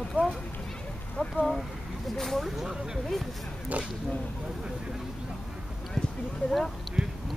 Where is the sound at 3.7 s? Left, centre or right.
Right.